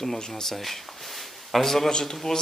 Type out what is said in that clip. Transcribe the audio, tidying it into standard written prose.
Tu można zejść. Ale zobacz, że tu było.